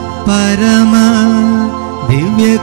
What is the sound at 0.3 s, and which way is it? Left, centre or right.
Music, centre.